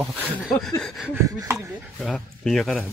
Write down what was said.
O'chirgin. Ha, menga qara.